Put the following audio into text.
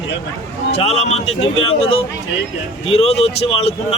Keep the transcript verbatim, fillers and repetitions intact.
చాలామంది దివ్యాంగులు ఈరోజు వచ్చి వాళ్ళకున్న.